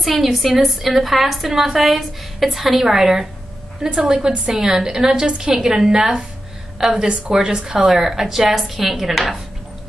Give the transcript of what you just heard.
You've seen this in the past in my face. It's Honey Ryder, and it's a liquid sand, and I just can't get enough of this gorgeous color. I just can't get enough.